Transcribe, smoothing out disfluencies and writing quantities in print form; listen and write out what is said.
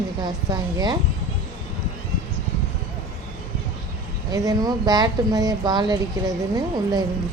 காசு தான் இங்கே. இது என்னமோ பேட்டு மாதிரியே பால் அடிக்கிறதுன்னு உள்ளே இருந்துச்சு.